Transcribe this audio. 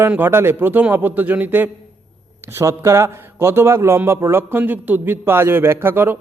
ঘটালে প্রথম অপত্যজনিতে শতকরা কত ভাগ লম্বা প্রলক্ষণযুক্ত উদ্ভিদ পাওয়া যাবে ব্যাখ্যা করো।